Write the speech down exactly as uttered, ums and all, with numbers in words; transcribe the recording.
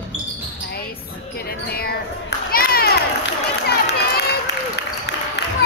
Nice. Get in there. Yes! Good job, Paige!